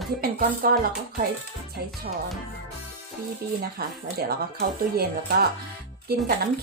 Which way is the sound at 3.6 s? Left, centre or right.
Right.